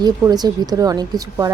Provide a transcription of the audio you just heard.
পড়েছে, ভিতরে অনেক কিছু করা।